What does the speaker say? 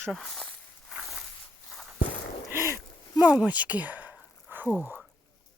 Що? Мамочки. Фух.